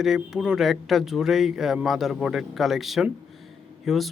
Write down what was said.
এই পুরো র্যাকটা জুড়েই মাদারবোর্ডের কালেকশন, হিউজ।